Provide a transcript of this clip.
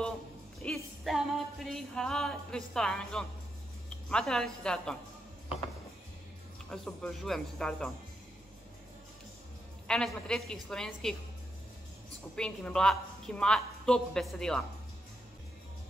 Iz teme prihaja. Res to je nekdo. Imate radi Siddharto? Jaz obožujem Siddharto. Ena izmed redkih slovenskih skupin, ki ima top besedila.